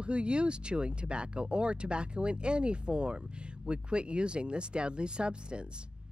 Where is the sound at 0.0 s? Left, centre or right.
Right.